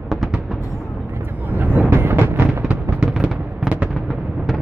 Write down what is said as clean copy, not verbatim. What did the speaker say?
น่าจะหมดแล้วมั้ง